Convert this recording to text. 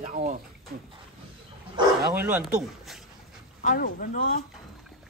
家伙，还会乱动。25分钟。